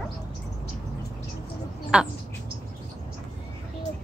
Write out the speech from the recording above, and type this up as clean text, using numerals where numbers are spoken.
Up.